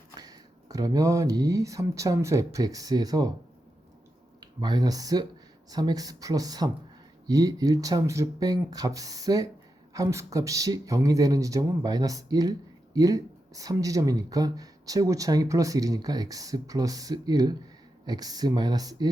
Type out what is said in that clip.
그러면 이 3차 함수 fx에서 마이너스 3x 플러스 3, 이 1차 함수를 뺀 값의 함수값이 0이 되는 지점은 마이너스 1, 1, 3 지점이니까 최고차항이 플러스 1이니까 x 플러스 1, x 마이너스 1.